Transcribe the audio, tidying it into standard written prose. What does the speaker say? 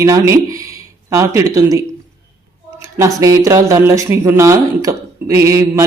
మీనాని తిడుతుంది. నా స్నేహితురాలు ధనలక్ష్మి గుణ ఇంకా.